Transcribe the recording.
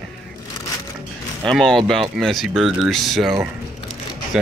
I'm all about messy burgers, so.